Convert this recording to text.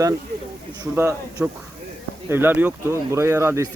Şurada çok evler yoktu. Burayı herhalde.